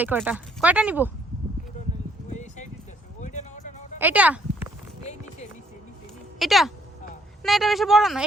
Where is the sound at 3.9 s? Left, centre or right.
Centre.